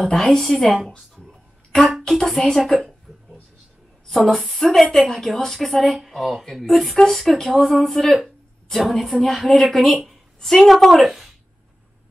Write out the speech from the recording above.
大自然、活気と静寂、そのすべてが凝縮され、美しく共存する情熱にあふれる国、シンガポール。